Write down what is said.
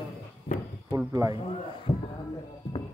Full ply.